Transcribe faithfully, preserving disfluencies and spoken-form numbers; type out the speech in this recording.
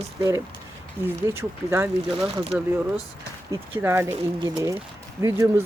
Derim. Biz de çok güzel videolar hazırlıyoruz. Bitkilerle ilgili. Videomuz.